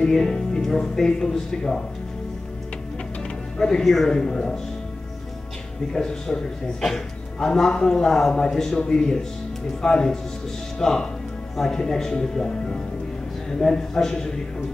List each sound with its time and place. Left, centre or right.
0.1 s speech: centre
3.5 s speech: centre
4.1 s speech: centre
5.9 s speech: centre
11.8 s speech: centre